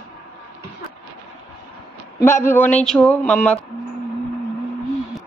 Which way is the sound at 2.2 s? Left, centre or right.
Centre.